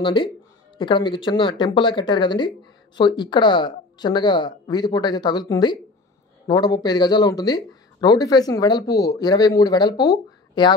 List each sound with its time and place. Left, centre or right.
0.0 s speech: centre